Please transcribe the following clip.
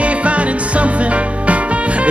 Finding something.